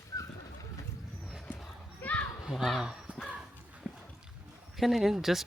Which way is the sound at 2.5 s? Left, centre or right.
Centre.